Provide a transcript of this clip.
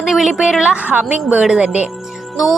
എന്ന് വിളിപ്പേരുള്ള humming bird തന്നെ.